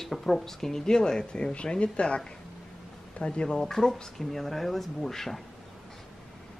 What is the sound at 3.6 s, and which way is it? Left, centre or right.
Speech, centre.